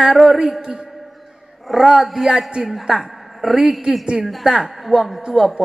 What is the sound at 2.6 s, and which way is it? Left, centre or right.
A woman's voice, centre.